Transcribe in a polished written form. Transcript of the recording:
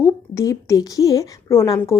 ধূপ দীপ দেখিয়ে প্রণাম।